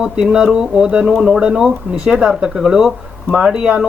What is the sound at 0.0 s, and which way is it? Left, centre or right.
Speech, centre.